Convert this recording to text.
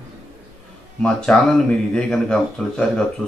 మా ఛానల్ని మీరు ఇదే కనుక తొలిసారిగా.